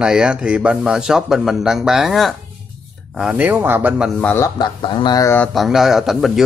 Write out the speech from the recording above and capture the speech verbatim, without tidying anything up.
Này á, thì bên shop bên mình đang bán á, à, nếu mà bên mình mà lắp đặt tận nơi, tận nơi ở tỉnh Bình Dương.